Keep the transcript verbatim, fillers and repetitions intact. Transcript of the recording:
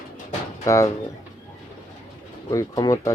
তার ওই ক্ষমতা।